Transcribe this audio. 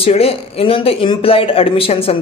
ಹೇಳಿ, ಇನ್ನೊಂದು employed admissions ಅಂತ.